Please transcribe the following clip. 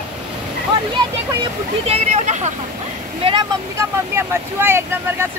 और ये देखो, ये बुढ़ी देख रहे हो ना, मेरा मम्मी का मम्मी है, मछुआ एक नंबर का।